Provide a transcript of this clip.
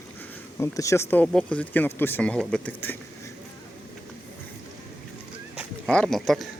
Вон тече з того боку, звідки Нафтуся могла би текти. Гарно, так?